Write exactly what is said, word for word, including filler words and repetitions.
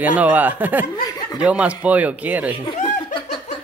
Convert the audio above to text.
Que no va. Yo más pollo quiero.